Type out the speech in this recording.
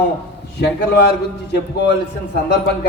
శంకర్ల వారి గురించి చెప్పుకోవాల్సిన సందర్భం.